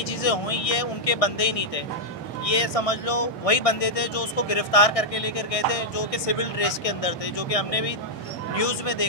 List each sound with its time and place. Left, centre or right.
0.2 s speech: left